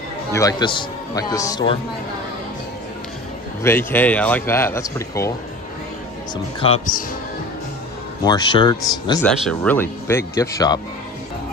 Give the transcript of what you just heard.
You like this? Like this store? Vacay, I like that. That's pretty cool. Some cups, more shirts. This is actually a really big gift shop.